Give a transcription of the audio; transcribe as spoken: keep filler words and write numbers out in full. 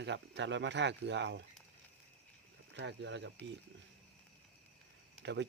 นะครับจานลอยมาท่าเกลือเอา ท่าเกลือแล้วก็ปิ้ง เดี๋ยวไป